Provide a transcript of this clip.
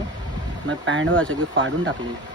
मग पॅन्ट बघा सगळी फाडून टाकली.